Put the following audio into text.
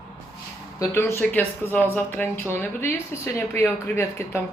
Тому що, як я сказала, завтра нічого не буду їсти. Сьогодні я поїла креветки там.